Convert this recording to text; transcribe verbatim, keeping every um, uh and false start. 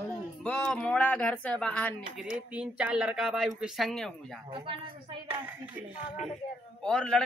वो मोड़ा घर से बाहर निकले, तीन चार लड़का भाई उनके संगे हो जाते और लड़का।